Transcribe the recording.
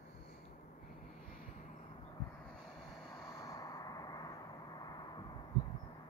(no speech)